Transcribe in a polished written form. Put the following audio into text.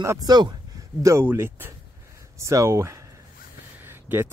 Not so dåligt. So get.